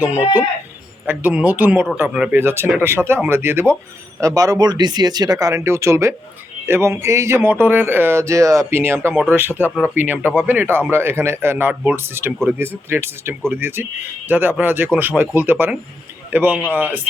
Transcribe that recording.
নতুন, একদম নতুন মোটরটা আপনারা পেয়ে যাচ্ছেন। এটার সাথে আমরা দিয়ে দেবো 12 ভোল্ট ডিসিএসি, এটা কারেন্টেও চলবে। এবং এই যে মোটরের যে পিনিয়ামটা, মোটরের সাথে আপনারা পিনিয়ামটা পাবেন, এটা আমরা এখানে nut bolt system করে দিয়েছি, থ্রেড সিস্টেম করে দিয়েছি, যাতে আপনারা যে কোনো সময় খুলতে পারেন। এবং